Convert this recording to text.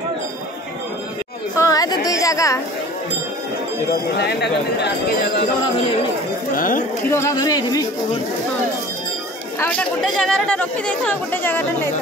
ହଁ, ଏ ତ ଦୁଇ ଜାଗା। କ୍ଷୀର ଧରି ଆଇଥିମି। ଆଉ ଏଟା ଗୁଟେ ଜାଗାରେ ରଖିଦେଇଥାଅ, ଗୁଟେ ଜାଗାରେ ନେଇଥାଅ।